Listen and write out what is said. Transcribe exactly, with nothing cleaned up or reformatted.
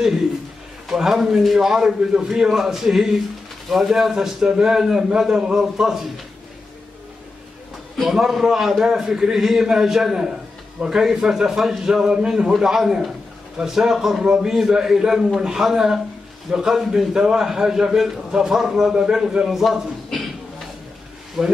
وهم يعربد في رأسه غدا تستبان مدى الغلطة. ومر على فكرة ما جنى، وكيف تفجر منه العنا، فساق الربيب إلى المنحنى بقلب توهج تفرد بالغلظة.